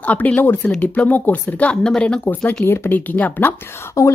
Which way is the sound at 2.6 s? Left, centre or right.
Left.